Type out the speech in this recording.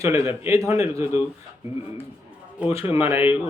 চলে যাবে। এই ধরনের যদি ঔষধ মানে।